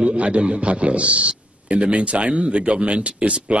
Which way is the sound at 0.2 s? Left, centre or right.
Right.